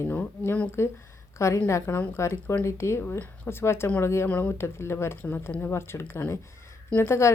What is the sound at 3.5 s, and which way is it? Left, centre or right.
Speech, left.